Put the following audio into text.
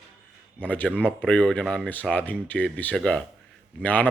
మన జన్మ ప్రయోజనాన్ని సాధించే దిశగా జ్ఞాన.